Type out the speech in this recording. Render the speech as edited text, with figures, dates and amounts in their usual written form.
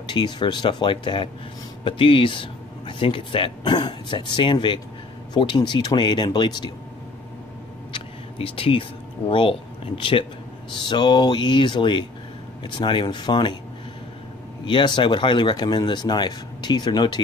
Teeth for stuff like that. But these, I think it's that it's that Sandvik 14C28N blade steel. These teeth roll and chip so easily. It's not even funny. Yes, I would highly recommend this knife, teeth or no teeth.